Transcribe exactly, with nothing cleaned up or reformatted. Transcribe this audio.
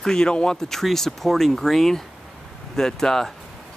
You don't want the tree supporting green that uh,